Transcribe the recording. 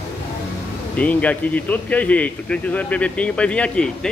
Pinga aqui de tudo que é jeito. Quem quiser beber pinga, vai vir aqui. Tem